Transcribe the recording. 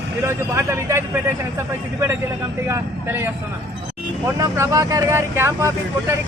ఈరోజు భారత విద్యార్థి ఫెడరేషన్ ఎస్ఎఫ్ఐ సిద్దిపేట జిల్లా కమిటీగా తెలియజేస్తున్నాం. పొన్నం ప్రభాకర్ గారి క్యాంప్ ఆఫీస్ ముట్టడి.